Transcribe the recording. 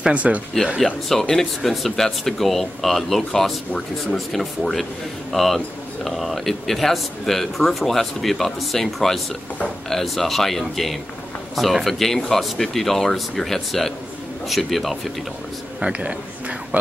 Inexpensive. Yeah. So inexpensive, that's the goal. Low cost where consumers can afford it. The peripheral has to be about the same price as a high-end game. So if a game costs $50, your headset should be about $50. Okay. Well,